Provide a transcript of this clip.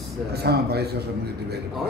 Kasama ba kayo, sir, sa mga developer?